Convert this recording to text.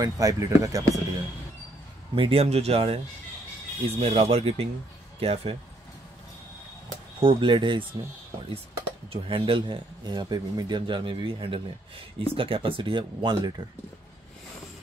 5 litre का capacity है। Medium जो जार है इसमें rubber gripping cap है, 4 ब्लेड है इसमें, और इस जो हैंडल है यहाँ पे मीडियम जार में भी हैंडल है। इसका कैपेसिटी है 1 लीटर।